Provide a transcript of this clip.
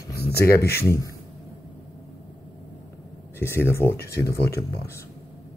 Non si capisce niente. Se siete forti, siete forti e basta.